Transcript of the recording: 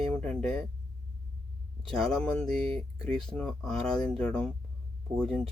ఏమిటంటే చాలామంది క్రీస్తును ఆరాధించడం, పూజించడం.